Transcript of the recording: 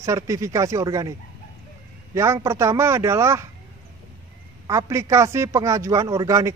Sertifikasi organik. Yang pertama adalah aplikasi pengajuan organik.